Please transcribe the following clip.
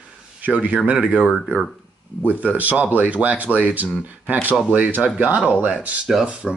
Showed you here a minute ago, or with the saw blades, wax blades, and hacksaw blades. I've got all that stuff from